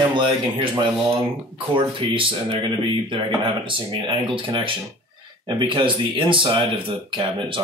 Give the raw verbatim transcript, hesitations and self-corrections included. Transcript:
Leg, and here's my long cord piece, and they're gonna be they're gonna have it's gonna be an angled connection. And because the inside of the cabinet is